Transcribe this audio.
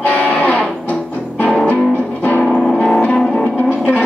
(no speech)